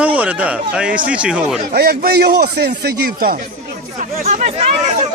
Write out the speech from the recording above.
Говорить, да. Хай і слідчий говорить. А якби його син сидів там? А ви знаєте,